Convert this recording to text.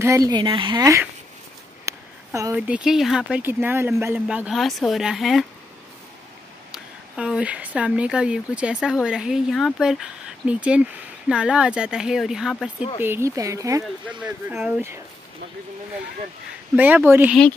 घर लेना है। और देखिए यहाँ पर कितना लंबा लंबा घास हो रहा है और सामने का व्यू कुछ ऐसा हो रहा है। यहाँ पर नीचे नाला आ जाता है और यहाँ पर सिर्फ पेड़ ही पेड़ है। और भैया बोल रहे हैं।